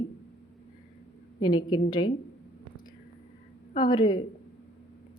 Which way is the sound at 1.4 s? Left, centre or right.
Centre.